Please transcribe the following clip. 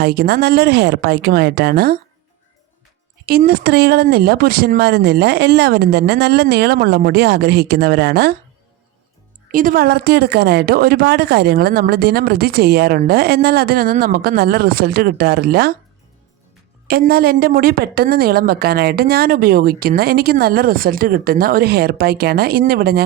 സഹായിക്കുന്ന നല്ലൊരു ഹെയർ പായ്ക്കുമായിട്ടാണ്. ഇന്ന് സ്ത്രീകളെന്നില്ല പുരുഷന്മാരെന്നില്ല എല്ലാവരും തന്നെ നല്ല നീളമുള്ള മുടി ആഗ്രഹിക്കുന്നവരാണ്. ഇത് വളർത്തിയെടുക്കാനായിട്ട് ഒരുപാട് കാര്യങ്ങൾ നമ്മൾ ദിനംപ്രതി ചെയ്യാറുണ്ട്. എന്നാൽ അതിനൊന്നും നമുക്ക് നല്ല റിസൾട്ട് കിട്ടാറില്ല. എന്നാൽ എന്റെ മുടി പെട്ടെന്ന് നീളം വെക്കാനായിട്ട് ഞാൻ ഉപയോഗിക്കുന്ന എനിക്ക് നല്ല റിസൾട്ട് കിട്ടുന്ന ഒരു ഹെയർ പായ്ക്കാണ് ഇന്നിവിടെ ഞാൻ.